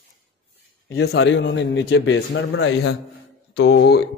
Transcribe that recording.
ये सारी उन्होंने नीचे बेसमेंट बनाई है। तो।